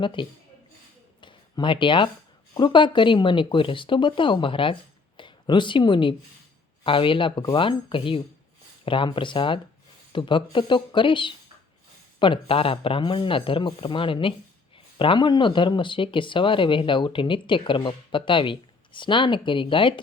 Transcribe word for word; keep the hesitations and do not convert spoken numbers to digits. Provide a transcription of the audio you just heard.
નથી. માટે આપ કૃપા કરી મને કોઈ રસ્તો બતાવો મહારાજ. ઋષિમુનિ આવેલા ભગવાન કહ્યું, રામપ્રસાદ, તું ભક્ત તો કરીશ, પણ તારા બ્રાહ્મણના ધર્મ પ્રમાણે નહીં. બ્રાહ્મણનો ધર્મ છે કે સવારે વહેલા ઉઠી નિત્ય કર્મ પતાવી, સ્નાન કરી ગાયત્રી.